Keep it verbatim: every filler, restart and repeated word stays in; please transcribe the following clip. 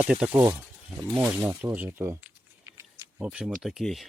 Такого можна теж, то. В общем, отакий.